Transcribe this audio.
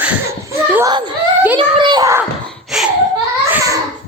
Lan gelin buraya.